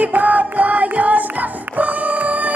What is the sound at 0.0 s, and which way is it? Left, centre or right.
Music, right.